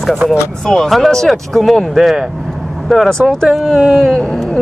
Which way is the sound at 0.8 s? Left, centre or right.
Centre.